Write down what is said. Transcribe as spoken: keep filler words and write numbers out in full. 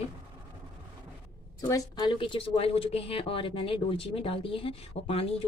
तो बस आलू के चिप्स बॉयल हो चुके हैं और मैंने डोलची में डाल दिए हैं और पानी जो।